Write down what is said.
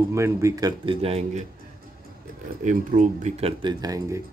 भी करते जाएंगे, इम्प्रूव भी करते जाएंगे।